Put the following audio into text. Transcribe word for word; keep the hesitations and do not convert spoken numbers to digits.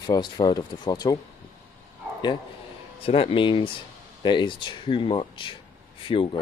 First third of the throttle. Yeah, so that means there is too much fuel going.